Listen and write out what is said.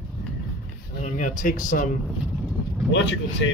And then I'm going to take some electrical tape.